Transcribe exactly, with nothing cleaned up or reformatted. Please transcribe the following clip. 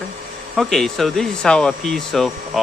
Okay, so this is our piece of